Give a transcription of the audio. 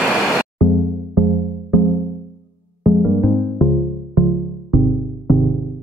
(no speech)